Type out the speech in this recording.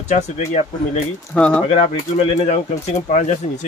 50 रुपए की आपको मिलेगी। हाँ। अगर आप रिटेल में लेने जाओ कम से कम 5000 से नीचे।